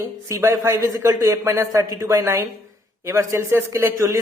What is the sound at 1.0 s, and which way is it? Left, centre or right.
A man's voice, right.